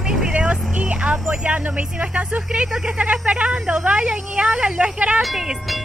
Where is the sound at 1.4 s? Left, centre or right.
Right.